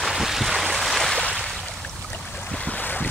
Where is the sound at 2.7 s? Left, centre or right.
Left.